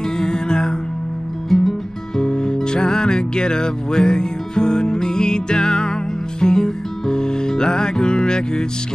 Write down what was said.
Out, trying to get up where you put me down, feeling like a record.